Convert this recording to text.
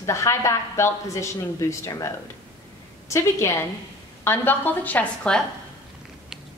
The Highback Belt Positioning Booster Mode. To begin, unbuckle the chest clip.